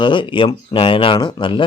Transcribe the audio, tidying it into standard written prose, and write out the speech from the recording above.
M9 ആണ്. നല്ല.